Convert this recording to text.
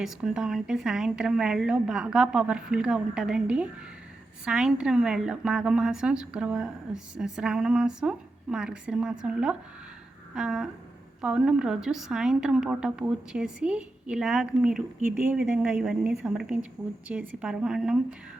చేసుకుంటామంటే సాయంత్రం వేళలో బాగా పవర్ఫుల్గా ఉంటుందండి. సాయంత్రం వేళలో మాఘమాసం, శ్రావణ మాసం, మార్గశిర మాసంలో పౌర్ణమి రోజు సాయంత్రం పూట పూజ చేసి ఇలాగ మీరు ఇదే విధంగా ఇవన్నీ సమర్పించి పూజ చేసి పరమాన్నం.